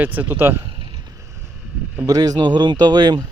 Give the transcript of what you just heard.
Це тут бризну ґрунтовим.